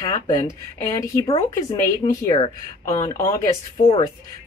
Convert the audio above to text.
Happened, and he broke his maiden here on August 4th.